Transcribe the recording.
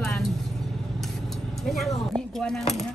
แม่นยังออก นี่กลัวนางฮะ